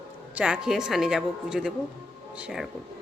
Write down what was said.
চা খেয়ে সানে যাব, পুজো দেবো, শেয়ার করবো।